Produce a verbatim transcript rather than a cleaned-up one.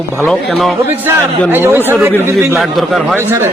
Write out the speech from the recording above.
ভালো, কেন একজন মুমূর্ষু রোগীর যদি ব্লাড দরকার হয়।